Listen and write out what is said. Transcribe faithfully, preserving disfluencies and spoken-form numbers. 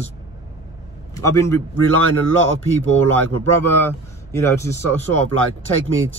I've been re relying on a lot of people like my brother, you know, to sort, sort of like take me.